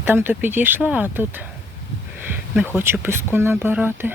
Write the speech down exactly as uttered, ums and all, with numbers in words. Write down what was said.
Там то підійшла, а тут не хочу піску набирати.